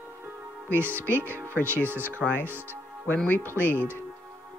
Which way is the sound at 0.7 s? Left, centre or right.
Right.